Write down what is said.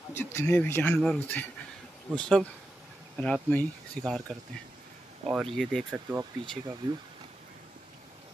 जितने भी जानवर होते हैं वो सब रात में ही शिकार करते हैं। और ये देख सकते हो आप पीछे का व्यू।